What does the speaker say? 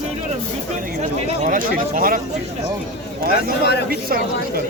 Baharat şey, baharat. Baharat bit sarmış kuşlar.